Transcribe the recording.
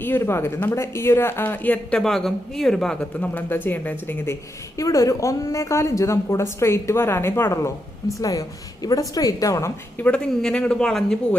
ഈ ഒരു ഭാഗത്ത് നമ്മുടെ ഈ ഒരു ഈ അറ്റ ഭാഗം, ഈ ഒരു ഭാഗത്ത് നമ്മൾ എന്താ ചെയ്യേണ്ടതെന്ന് വെച്ചിട്ടുണ്ടെങ്കിൽ ഇവിടെ ഒരു 1.25 ഇഞ്ച് നമുക്കിവിടെ സ്ട്രെയിറ്റ് വരാനേ പാടുള്ളൂ. മനസ്സിലായോ? ഇവിടെ സ്ട്രെയിറ്റ് ആവണം. ഇവിടെ ഇങ്ങനെ അങ്ങോട്ട് വളഞ്ഞ് പോവുക.